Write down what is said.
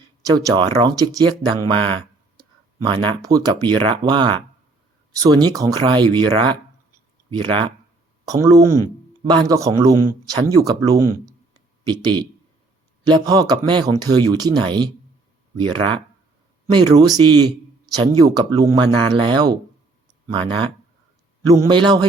เจ้าจ๋อร้องเจี๊ยกๆดังมา มานะพูดกับวีระว่า ส่วนนี้ของใครวีระ วีระ ของลุง บ้านก็ของลุง ฉันอยู่กับลุง ปิติ และพ่อกับแม่ของเธออยู่ที่ไหน วีระ ไม่รู้สิ ฉันอยู่กับลุงมานานแล้ว มานะ ลุงไม่เล่าให้